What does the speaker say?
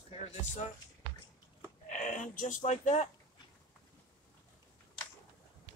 Pair this up, and just like that.